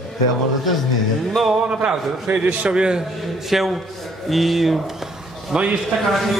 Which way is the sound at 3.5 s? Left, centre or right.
Centre.